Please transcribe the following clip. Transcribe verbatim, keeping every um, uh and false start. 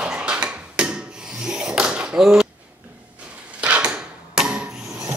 Oh.